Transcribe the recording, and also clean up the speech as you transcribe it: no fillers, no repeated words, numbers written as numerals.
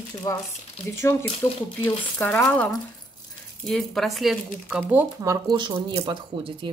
У вас, девчонки, кто купил с кораллом, есть браслет Губка Боб. Маргоше он не подходит, ей